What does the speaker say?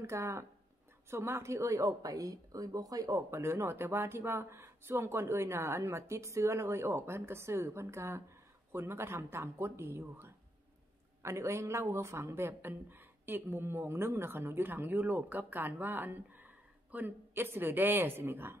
ก็ส่วนมากที่เอื้อยออกไป เอื้อยบ่ค่อยออกไปเลยเนาะ แต่ว่าที่ว่าช่วงก่อนเอื้อยน่ะ อันมาติดเชื้อแล้วเอื้อยออกไป เพิ่นก็เซอ เพิ่นก็ คนมันก็ทำตามกฎดีอยู่ค่ะ อันนี้เอื้อยยังเล่าให้ฟังแบบอันอีกมุมมองหนึ่งนะคะเนาะ อยู่ทางยุโรปกับการว่าอันเพิ่นเฮ็ดสิเหลือแด่สินี่ค่ะ